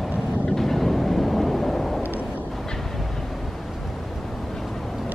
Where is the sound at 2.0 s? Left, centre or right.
Right.